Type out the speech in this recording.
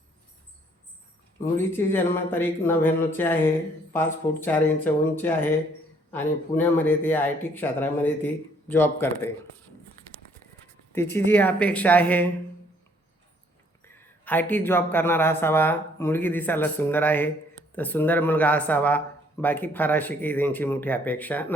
मुलीची जन्मतारीख 99ची आहे. 5 फूट 4 इंच उंची आहे आणि पुण्यामध्ये ती IT क्षेत्रामध्ये ती जॉब करते. तिची जी अपेक्षा आहे, IT job करणारा असावा, मुलगी दिसायला सुंदर आहे तर सुंदर मुलगा असावा. बाकी फार अशी काही त्यांची मोठी अपेक्षा.